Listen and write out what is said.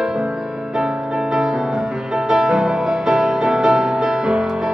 (no speech)